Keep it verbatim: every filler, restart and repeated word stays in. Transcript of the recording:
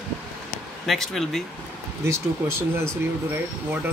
Next will be these two questions answer you to write. What are